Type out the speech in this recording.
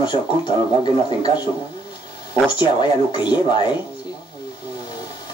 No se ocultan, no que no hacen caso. Hostia, vaya luz que lleva, ¿eh? Sí.